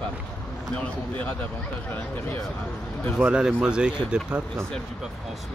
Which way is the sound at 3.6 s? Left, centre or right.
Centre.